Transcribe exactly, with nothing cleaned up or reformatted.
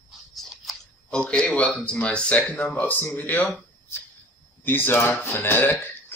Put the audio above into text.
Okay, welcome to my second unboxing video. These are Fanatec.